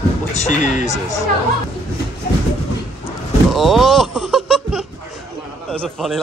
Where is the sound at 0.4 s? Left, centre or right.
Left.